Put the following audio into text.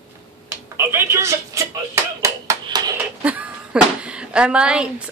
Avengers, assemble! I might.